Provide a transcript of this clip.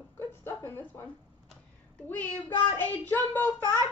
Good stuff in this one. We've got a jumbo.